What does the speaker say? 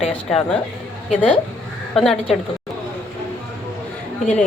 ടേസ്റ്റാണ്. ഇത് ഒന്ന് അടിച്ചെടുത്തു. ഇതിൽ.